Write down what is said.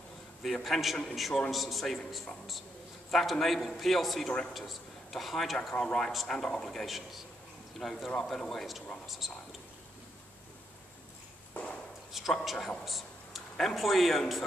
via pension, insurance and savings funds. That enabled PLC directors to hijack our rights and our obligations. You know, there are better ways to run a society. Structure helps. Employee-owned firms.